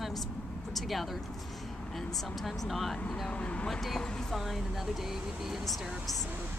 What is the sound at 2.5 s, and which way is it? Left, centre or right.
Speech, centre.